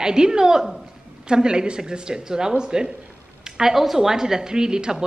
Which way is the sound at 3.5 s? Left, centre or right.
Centre.